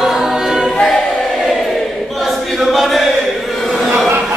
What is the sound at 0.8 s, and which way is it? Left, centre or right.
Choir, centre.